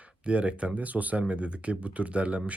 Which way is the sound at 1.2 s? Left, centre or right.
Right.